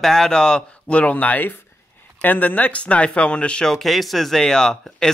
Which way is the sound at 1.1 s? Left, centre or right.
Left.